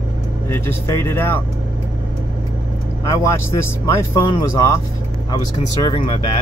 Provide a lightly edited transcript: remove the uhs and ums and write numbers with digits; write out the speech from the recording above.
And it just faded out. I watched this, my phone was off. I was conserving my battery.